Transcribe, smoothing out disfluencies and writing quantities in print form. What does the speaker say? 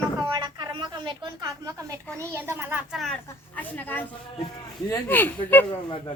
వాడ కర్రమొఖం పెట్టుకొని కాకమొఖం పెట్టుకొని ఏందో మళ్ళీ అర్చన అర్చన కాంచి. ఇదేంటి?